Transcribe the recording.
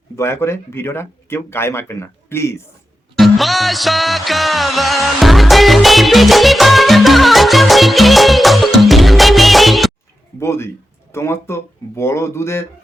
দয়া করে ভিডিওটা কেউ গায়ে মাখবেন না, প্লিজ। বৌদি, তোমার তো বড় দুধের।